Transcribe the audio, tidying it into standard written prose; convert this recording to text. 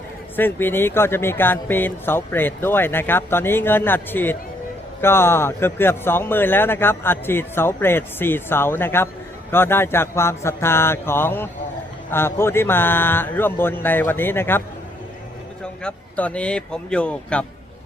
ซึ่งปีนี้ก็จะมีการปีนเสาเปรตด้วยนะครับ ตอนนี้เงินอัดฉีด ก็เกือบเกือบ20,000แล้วนะครับ อัดฉีดเสาเปรต4เสานะครับ ก็ได้จากความศรัทธาของ ผู้ที่มาร่วมบุญในวันนี้นะครับ คุณผู้ชมครับ ตอนนี้ผมอยู่กับ